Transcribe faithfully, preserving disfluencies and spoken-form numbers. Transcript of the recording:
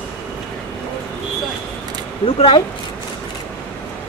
Look right.